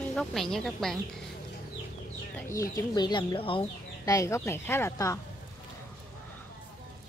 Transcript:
Gốc này nha các bạn, tại vì chuẩn bị làm lộ. Đây, gốc này khá là to.